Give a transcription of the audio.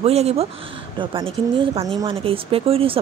লাগিব। তো পানীখিনি দিছোঁ, পানী মই এনেকৈ স্প্ৰে' কৰি দিছোঁ।